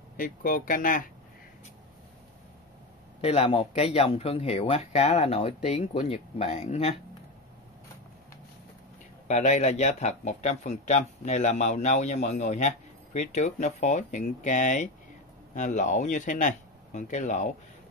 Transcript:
Hikokana. Đây là một cái dòng thương hiệu ha, khá là nổi tiếng của Nhật Bản ha. Và đây là da thật 100%, này là màu nâu nha mọi người ha. Phía trước nó phối những cái lỗ như thế này, những cái lỗ.